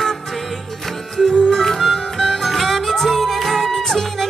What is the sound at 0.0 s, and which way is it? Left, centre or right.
Music, centre.